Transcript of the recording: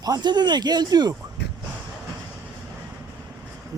Pantede de geldik.